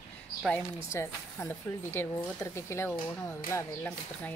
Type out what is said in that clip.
Prime Minister, அந்த full detail ஒவ்வொருத்தருக்கு கீழே ஒவ்வொன்றும் வருதுல, அதெல்லாம் கொடுத்துருக்காங்க.